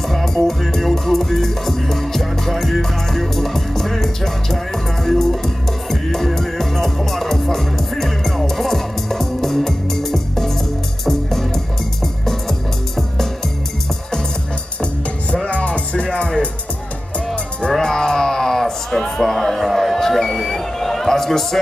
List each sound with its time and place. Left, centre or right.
0.1 s music: centre
15.4 s music: left
17.6 s music: centre
19.4 s a sound: centre